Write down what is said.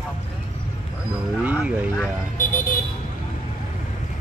Bưởi rồi.